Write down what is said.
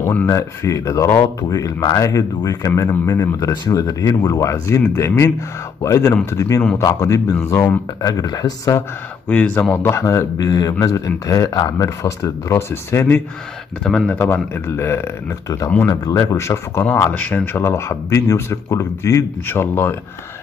قلنا في الإدارات والمعاهد وكمان من المدرسين والإداريين والواعظين الدائمين، وأيضا المنتدبين والمتعاقدين بنظام أجر الحصة. وزي ما وضحنا بمناسبة انتهاء أعمال فصل الدراسي الثاني، نتمنى طبعا إنك تدعمونا باللايك والاشتراك في القناة، علشان إن شاء الله لو حابين يوصلك كل جديد إن شاء الله.